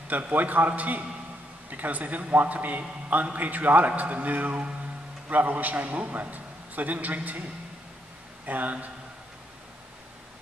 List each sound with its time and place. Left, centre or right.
0.3 s a man's voice: right
8.5 s a man's voice: right